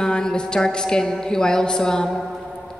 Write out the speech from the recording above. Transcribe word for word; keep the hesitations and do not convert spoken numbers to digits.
Man with dark skin, who I also am.